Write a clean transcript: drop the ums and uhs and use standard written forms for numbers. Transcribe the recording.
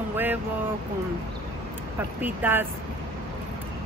Huevo, con papitas.